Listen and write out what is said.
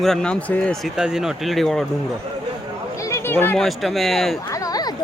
ડુંગરાનું નામ છે સીતાજીનો ટીલડીવાળો ડુંગરો. ઓલમોસ્ટ અમે.